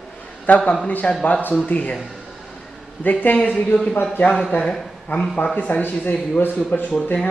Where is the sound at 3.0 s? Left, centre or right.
Left.